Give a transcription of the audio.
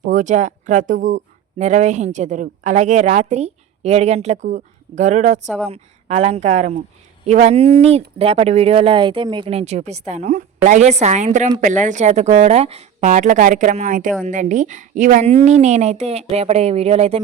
పూజ క్రతువు నిర్వహించెదరు. అలాగే రాత్రి 7 గంటలకు గరుడోత్సవం అలంకారము. ఇవన్నీ రేపటి వీడియోలో అయితే మీకు నేను చూపిస్తాను. అలాగే సాయంత్రం పిల్లల చేత కూడా పాటల కార్యక్రమం అయితే ఉందండి. ఇవన్నీ నేనైతే రేపటి వీడియోలో అయితే.